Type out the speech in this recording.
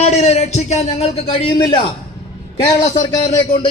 നാടിനെ രക്ഷിക്കാൻ ഞങ്ങൾക്ക് കഴിയുന്നില്ല. കേരള സർക്കാരിനെ കൊണ്ട്.